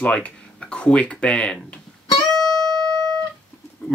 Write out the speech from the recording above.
Like a quick bend.